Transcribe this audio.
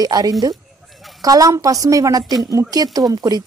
அறிந்து கலாம் பசுமை வனத்தின் முக்கியத்துவம் குறித்து.